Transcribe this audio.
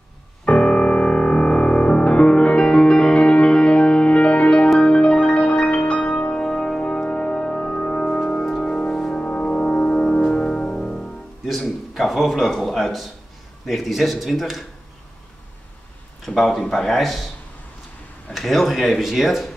Dit is een Caveau-vleugel uit 1926, gebouwd in Parijs, geheel gereviseerd.